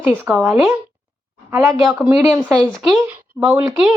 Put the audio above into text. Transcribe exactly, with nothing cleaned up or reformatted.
తీసుకోవాలి. అలాగే ఒక మీడియం సైజ్కి బౌల్కి.